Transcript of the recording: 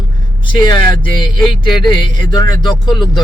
সে যে এই ট্রেডে এই ধরনের দক্ষ লোক।